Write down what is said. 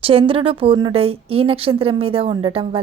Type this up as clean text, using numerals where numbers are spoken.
చంద్రుడు పూర్ణుడై ఈ నక్షత్రం మీద ఉండటం వల్ల.